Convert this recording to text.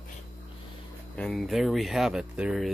And there we have it. There